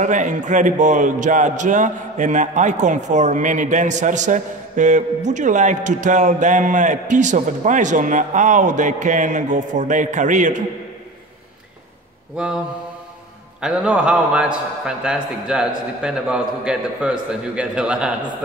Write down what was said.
Incredible judge, an icon for many dancers. Would you like to tell them a piece of advice on how they can go for their career? Well, I don't know how much fantastic judge depend about who get the first and who get the last.